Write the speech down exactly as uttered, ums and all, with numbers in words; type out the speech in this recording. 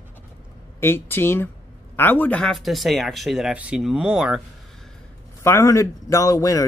eighteen. I would have to say, actually, that I've seen more five hundred dollar winners.